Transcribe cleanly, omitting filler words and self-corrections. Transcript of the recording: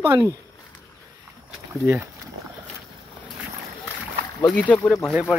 पानी ये बगीचे पूरे भरे पड़े।